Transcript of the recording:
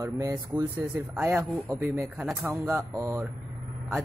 और मैं स्कूल से सिर्फ आया हूँ, अभी मैं खाना खाऊंगा और।